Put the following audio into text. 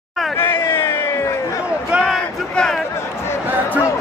Hey! Back to back.